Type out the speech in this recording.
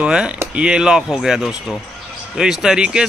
है ये लॉक हो गया दोस्तों। तो इस तरीके।